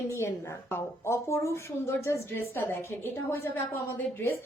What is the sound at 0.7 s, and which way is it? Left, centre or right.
Speech, left.